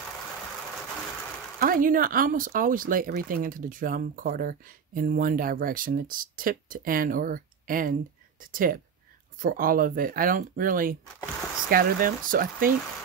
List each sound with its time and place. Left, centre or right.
1.6 s speech: right